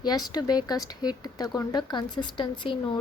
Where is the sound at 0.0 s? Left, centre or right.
Centre.